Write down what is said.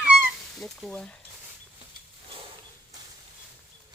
ไม่กลัว